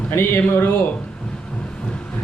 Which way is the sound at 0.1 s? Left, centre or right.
Left.